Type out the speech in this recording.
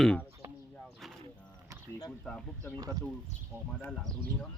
4 คูณ 3ปุ๊บจะมีประตูออกมาด้านหลังตรงนี้เนาะ